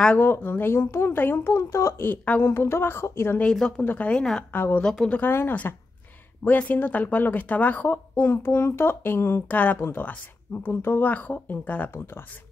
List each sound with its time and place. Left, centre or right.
0.2 s a child's voice: left
1.2 s a child's voice: left
1.5 s speech: left
2.4 s a child's voice: left
3.5 s speech: centre
3.8 s a child's voice: left
4.1 s speech: centre
4.5 s a child's voice: left
4.8 s speech: centre
5.5 s speech: left
8.2 s a child's voice: left
9.5 s a child's voice: left